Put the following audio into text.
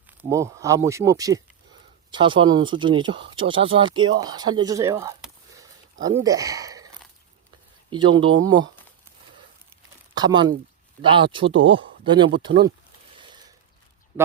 뭐 아무 힘없이 자수하는 수준이죠. 저 자수할게요. 살려주세요. 안돼. 이 정도면 뭐 가만 놔줘도 내년부터는.